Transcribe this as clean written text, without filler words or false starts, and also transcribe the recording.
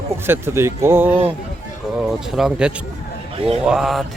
꼭 세트도 있고, 차량 대추. 우와.